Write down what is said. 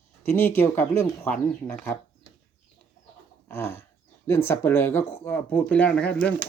ทีนี้เกี่ยวกับเรื่องขวัญนะครับ เรื่องสัปเหร่อก็พูดไปแล้วนะครับ เรื่อง